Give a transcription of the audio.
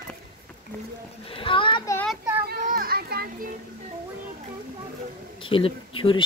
Kelib ko'rish.